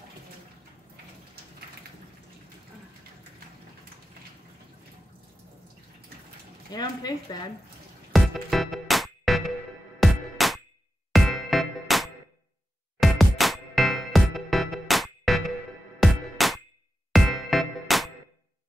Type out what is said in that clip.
It don't taste bad.